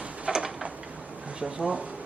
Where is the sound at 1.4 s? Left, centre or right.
Right.